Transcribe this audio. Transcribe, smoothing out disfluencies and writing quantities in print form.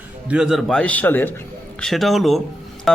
2022 সালের, সেটা হলো।